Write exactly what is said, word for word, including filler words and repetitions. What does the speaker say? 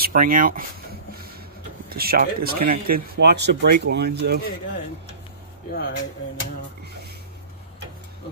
Spring out. The shock disconnected. Watch the brake lines though. Yeah, go ahead. You're alright right now.